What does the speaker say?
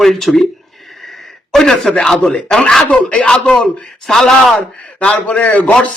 ছবি, ওইটার সাথে আদলে। এখন আদল, এই আদল, সালার, তারপরে গড।